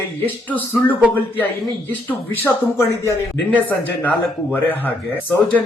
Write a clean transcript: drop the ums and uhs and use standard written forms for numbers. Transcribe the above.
ಎಷ್ಟು ಸುಳ್ಳು ಬೊಗಳ್ತೀಯ, ಇನ್ನು ಎಷ್ಟು ವಿಷ ತುಂಬಿಕೊಂಡಿದ್ಯಾ ನೀನು? ನಿನ್ನೆ ಸಂಜೆ 4:30 ಹಾಗೆ ಸೌಜನ್ಯ.